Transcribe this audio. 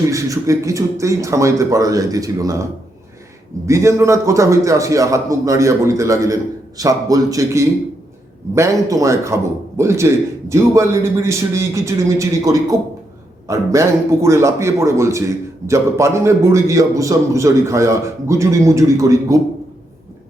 শিশুকে কিছুতেই থামাইতে পারা যাইতেছিল না। দ্বিজেন্দ্রনাথ কোথা হইতে আসিয়া হাত মুখ নাড়িয়া বলিতে লাগিলেন, সাপ বলছে কি, ব্যাং তোমায় খাবো। বলছে জিউবা লিড়িবিড়ি সিঁড়ি কিচিড়ি মিচিড়ি করি কুপ। আর ব্যাং পুকুরে লাফিয়ে পড়ে বলছে, জব পানি মে বুড়ি গিয়া ভুসম ভুসড়ি খায়া গুজুরি মুজুরি করি গুপ।